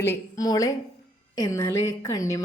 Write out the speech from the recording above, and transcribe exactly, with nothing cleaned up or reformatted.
മോളെ, എന്നാലേ കണ്ണി.